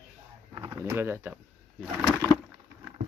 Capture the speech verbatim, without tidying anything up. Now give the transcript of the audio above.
ตัวนี้ก็จะจับนี่ครับ